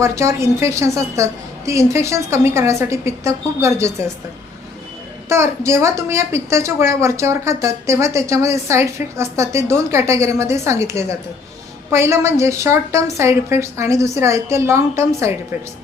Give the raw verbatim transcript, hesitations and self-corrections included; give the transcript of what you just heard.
वरच्यावर infections असतात, ती infections कमी करण्यासाठी पित्त खूप गरजेचं असतं. तर जेव्हा तुम्ही या पित्ताच्या गोळ्या वरच्यावर खातात, तेव्हा त्याच्यामध्ये साईड इफेक्ट्स असतात. ते दोन कॅटेगरीमध्ये सांगितले जातात. पहिलं म्हणजे short term side effects आणि दुसरं आहे ते long term side effects.